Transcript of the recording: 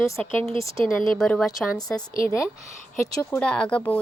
Second ಲಿಸ್ಟಿನಲ್ಲಿ ಬರುವ chances ಇದೆ, ಹೆಚ್ಚು ಕೂಡ ಆಗಬಹುದು.